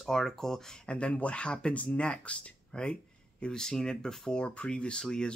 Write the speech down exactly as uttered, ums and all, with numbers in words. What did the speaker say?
Article, and then what happens next, right? You've seen it before previously as